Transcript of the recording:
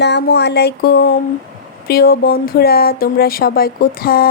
আসসালামু আলাইকুম প্রিয় বন্ধুরা, তোমরা সবাই কোথায়?